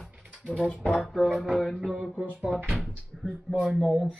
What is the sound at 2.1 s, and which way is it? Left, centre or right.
Speech, right.